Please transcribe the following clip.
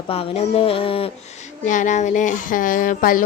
അപ്പോൾ അവനൊന്ന് ഞാനവനെ പല്ല്.